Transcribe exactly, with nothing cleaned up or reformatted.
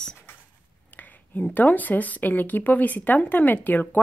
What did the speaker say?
Entonces el equipo visitante metió el